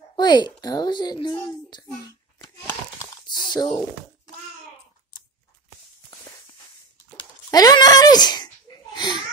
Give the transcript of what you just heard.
Wait, how is it not? So I don't know how to.